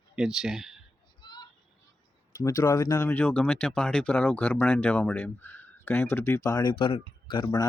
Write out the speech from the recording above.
એ જ છે. તો મિત્રો, આવી રીતના તમે જો ગમે ત્યાં પહાડી પર આ લોકો ઘર બનાવીને રહેવા મળે એમ, કંઈ પર બી પહાડી પર ઘર બના.